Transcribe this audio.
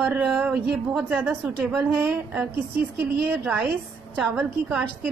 और ये बहुत ज़्यादा सूटेबल हैं किस चीज़ के लिए? राइस, चावल की काश्त के।